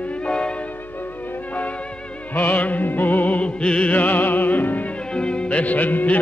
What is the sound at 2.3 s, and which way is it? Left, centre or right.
Music, left.